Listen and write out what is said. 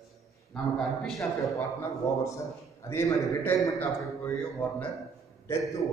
நமக்கு admission of a partner over sir. அதே மாதிரி retirement of partner, death.